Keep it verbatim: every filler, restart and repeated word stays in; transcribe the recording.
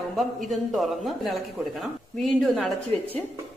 ആകുമ്പം ഇതൊന്ന് തുറന്ന് ഇളക്കി കൊടുക്കണം. വീണ്ടും ഒന്ന് അടച്ചു വെച്ച്.